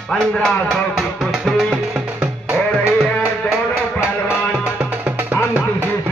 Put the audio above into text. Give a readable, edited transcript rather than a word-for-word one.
1500 की कुश्ती हो रही है। दोनों पहलवान हम किसी।